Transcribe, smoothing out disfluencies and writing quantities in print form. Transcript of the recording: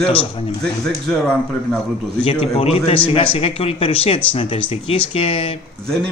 Τόσα χρόνια μετά. Δεν ξέρω αν πρέπει να βρουν το δίκαιο. Γιατί πωλείται σιγά σιγά και όλη η περιουσία της συνεταιριστικής και. Δεν